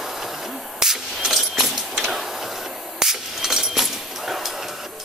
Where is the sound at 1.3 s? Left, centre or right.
Centre.